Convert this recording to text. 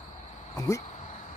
Angui.